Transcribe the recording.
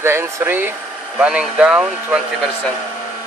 The N3 running down 20%.